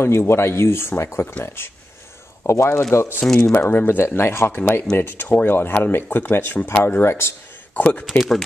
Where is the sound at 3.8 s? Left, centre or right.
Left.